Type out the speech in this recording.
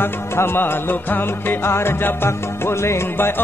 Hamalo kham ke arjapak boleng bai.